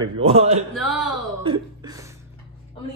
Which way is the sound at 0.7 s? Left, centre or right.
Centre.